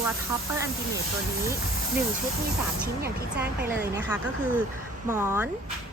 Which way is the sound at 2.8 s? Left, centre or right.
Right.